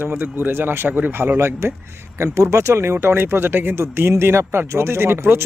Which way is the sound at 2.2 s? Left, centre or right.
Right.